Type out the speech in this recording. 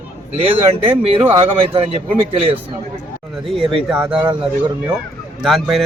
లేదు అంటే మీరు ఆగమవుతారని చెప్పి కూడా మీకు తెలియజేస్తున్నాం. ఉన్నది ఏవైతే ఆధారాలు నా దగ్గర ఉన్నాయో దానిపైన.